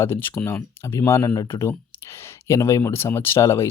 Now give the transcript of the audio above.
సంపాదించుకున్న అభిమాన నటుడు 83 సంవత్సరాల వయసు.